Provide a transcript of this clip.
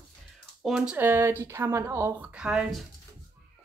Und die kann man auch kalt